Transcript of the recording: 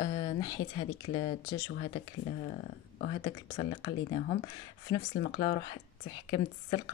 نحيت هذيك الدجاج وهذاك البصل اللي قليناهم في نفس المقله. رحت حكمت السلق.